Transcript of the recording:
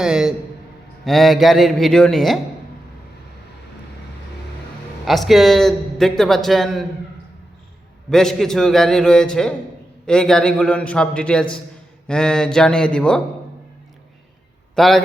গাড়ির ভিডিও নিয়ে। আজকে দেখতে পাচ্ছেন বেশ কিছু গাড়ি রয়েছে, এই গাড়িগুলোর সব ডিটেলস জানিয়ে দিব। তার আগে।